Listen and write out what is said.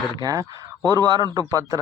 இருக்கேன். ஒரு வாரம் டு 10.